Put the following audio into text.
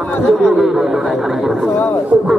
সুযোগ এলো না এখানে কিন্তু।